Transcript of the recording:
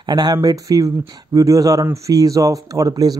And I have made few videos on fees of or the placement.